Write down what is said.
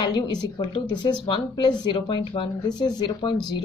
Value is equal to, this is 1 plus 0.1, this is 0.0.